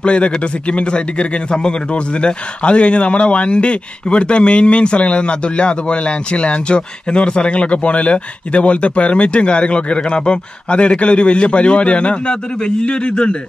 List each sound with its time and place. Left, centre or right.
0.0 s speech: left